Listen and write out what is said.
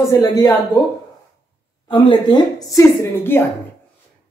से लगी आग को हम लेते हैं सी श्रेणी की आग में।